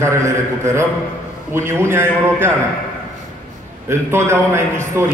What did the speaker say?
Care le recuperăm, Uniunea Europeană. Întotdeauna în istorie.